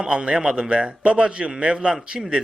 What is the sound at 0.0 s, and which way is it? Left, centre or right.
A man's voice, right.